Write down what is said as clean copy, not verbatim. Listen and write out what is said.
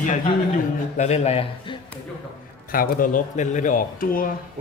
ยืนอยู่ แล้วเล่นอะไรอ่ะ ข่าวก็โดนลบเล่นเล่นไม่ออก จัว